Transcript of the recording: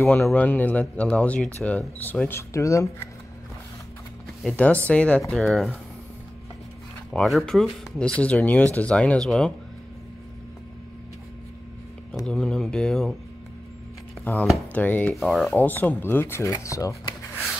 You want to run, it allows you to switch through them. It does say that they're waterproof. This is their newest design as well. Aluminum build. They are also Bluetooth, so.